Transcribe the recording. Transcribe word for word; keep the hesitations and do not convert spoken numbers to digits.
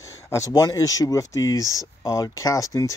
That's one issue with these uh, cast intake.